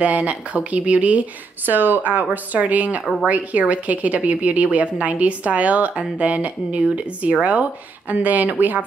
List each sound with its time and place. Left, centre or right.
0.0 s a woman's voice: right